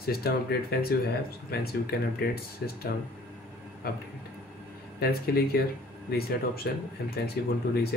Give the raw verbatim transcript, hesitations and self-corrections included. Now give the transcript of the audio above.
System update friends you have, so friends you can update system update. Friends, click here reset option, and friends you want to reset.